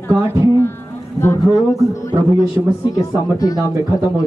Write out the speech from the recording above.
गांठें, वो रोग प्रभु यीशु मसीह के सामर्थ्य नाम में खत्म हो।